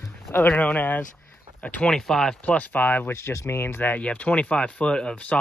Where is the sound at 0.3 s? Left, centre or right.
Left.